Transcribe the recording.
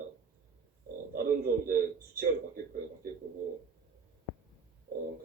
다른 좀 이제 수치가 좀 바뀔 거예요. 바뀔 거고.